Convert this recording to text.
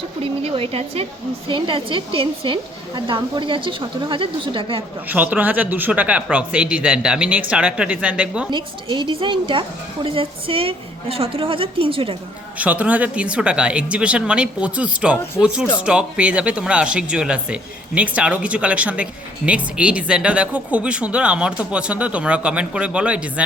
20 মিলি wait আছে, Saint আছে 10 Saint, আর দাম পড়ে যাচ্ছে 17,200 টাকা অ্যাপ্রক্স। 17,200 টাকা অ্যাপ্রক্স এই ডিজাইনটা। আমি নেক্সট আর একটা ডিজাইন দেখবো। নেক্সট এই ডিজাইনটা পড়ে যাচ্ছে 17,300 টাকা। 17,300 টাকা। এক্সিবিশন মানেই প্রচুর স্টক, প্রচুর স্টক পেয়ে যাবে তোমরা আশিক জুয়েলার্সে। নেক্সট আরও কিছু কালেকশন দেখ। নেক্সট এই ডিজাইনটা দেখো, খুবই সুন্দর, আমার তো পছন্দ। তোমরা কমেন্ট করে বলো এই ডিজাইন।